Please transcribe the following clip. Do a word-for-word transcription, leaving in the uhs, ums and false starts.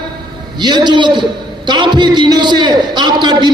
ये जो काफी दिनों से आपका।